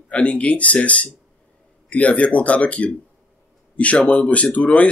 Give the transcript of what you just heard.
a ninguém dissesse que lhe havia contado aquilo. E chamando dois centuriões,